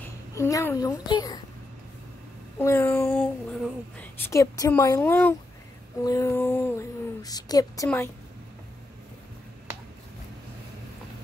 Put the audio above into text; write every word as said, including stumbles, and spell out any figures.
And now he's over there. Lou, Lou, skip to my Lou. Lou, Lou, skip to my.